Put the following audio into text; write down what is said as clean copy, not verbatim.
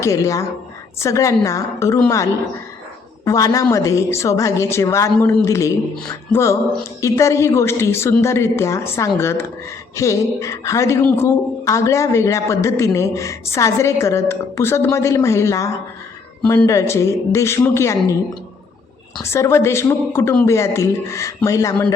केल्या. सगळ्यांना रुमाल वाणामध्ये सौभाग्याचे वाण म्हणून दिले व इतरही गोष्टी सुंदररित्या सांगत हे हळदीकुंकू आगळ्या वेगळ्या पद्धतीने साजरे करत पुसदमधील महिला मंडळचे देशमुख यांनी सर्व देशमुख कुटुंबियातील महिला मंडळ.